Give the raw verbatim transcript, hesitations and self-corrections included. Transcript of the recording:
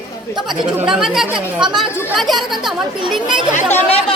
તો પછી ઝૂંપડામાં જ રહેશે. અમારા ઝૂંપડા જ્યારે હતા તો અમારે બિલ્ડિંગ નહીં જોતી.